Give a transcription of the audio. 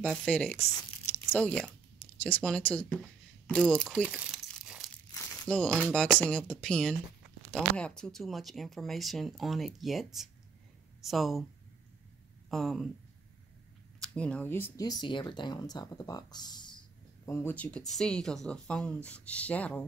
By FedEx. So yeah, just wanted to do a quick little unboxing of the pen. Don't have too much information on it yet. So, you know, you see everything on top of the box from what you could see because of the phone's shadow.